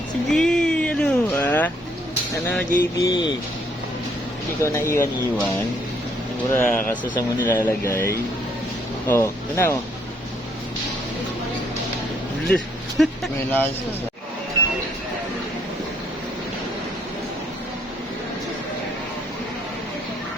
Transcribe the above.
Sige, ano ah? Ano, JB? Hindi ko na iwan-iwan. Mura, kasi sa mo nilalagay. Oh, ito na oh. May layas ko.